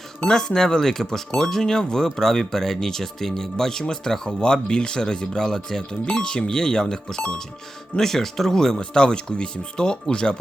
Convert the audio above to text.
У нас невелике пошкодження в правій передній частині. Як бачимо, страхова більше розібрала цей автомобіль, чим є явних пошкоджень. Ну що ж, торгуємо ставочку 8100, уже.